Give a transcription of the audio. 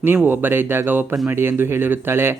ನೀವು ಒಬ್ಬರೇ ಇದ್ದಾಗ ಓಪನ್ ಮಾಡಿ ಎಂದು ಹೇಳಿರುತ್ತಾಳೆ.